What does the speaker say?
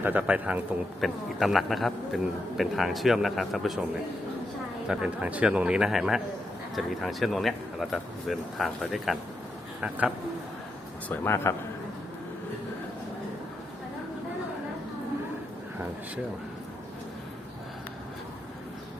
เราจะไปทางตรงเป็นอีกตำหนักนะครับ เป็นทางเชื่อมนะครับท่านผู้ชมเนี่ย จะเป็นทางเชื่อมตรงนี้นะเห็นไหมจะมีทางเชื่อมตรงเนี้ยเราจะเดินทางไปด้วยกัน นะครับ สวยมากครับ ทางเชื่อม